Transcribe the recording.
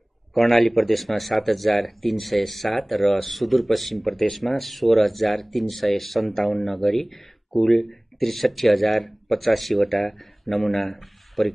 कर्णाली प्रदेशमा 7,307 र सुदूरपश्चिम प्रदेशमा 16,357 गरी कुल 63,085वटा नमुना।